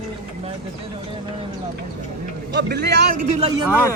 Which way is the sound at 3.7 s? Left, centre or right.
Centre.